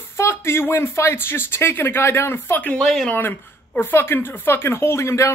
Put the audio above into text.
Fuck do you win fights just taking a guy down and fucking laying on him or fucking holding him down?